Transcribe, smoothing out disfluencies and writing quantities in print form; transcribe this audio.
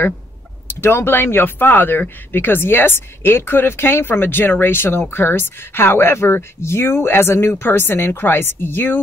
Don't blame your father, because yes, it could have came from a generational curse. However, you as a new person in Christ, you